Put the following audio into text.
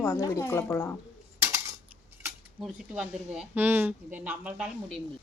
வாங்க வீடியோக்குள்ளே போகலாம். முடிச்சுட்டு வந்துடுவேன். இது நம்மளால முடியும்.